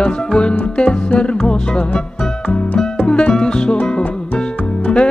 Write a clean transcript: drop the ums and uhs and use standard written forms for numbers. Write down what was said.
Las fuentes hermosas de tus ojos.